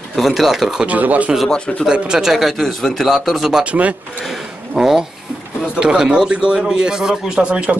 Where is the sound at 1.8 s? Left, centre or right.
Centre.